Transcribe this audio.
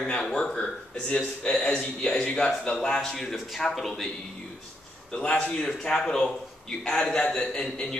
That worker as if as you got for the last unit of capital that you used. The last unit of capital, you added that and you.